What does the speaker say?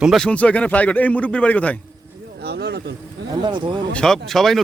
তোমরা শুনছো এখানে ফ্লাই করে। এই মুরব্বীর বাড়ি কোথায়? আমরা নতুন। সবাই।